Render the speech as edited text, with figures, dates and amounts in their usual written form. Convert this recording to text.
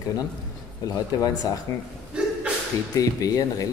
Können, weil heute war in Sachen TTIP ein